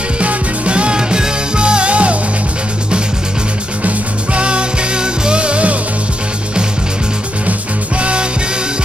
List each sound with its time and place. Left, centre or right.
0.2 s music: right
3.8 s music: right
8.0 s music: right